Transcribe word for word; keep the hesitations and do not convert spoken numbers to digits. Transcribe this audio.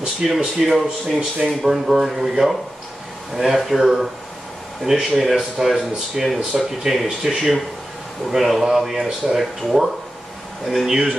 Mosquito, mosquito, sting, sting, burn, burn, here we go. And after initially anesthetizing the skin and the subcutaneous tissue, we're gonna allow the anesthetic to work and then use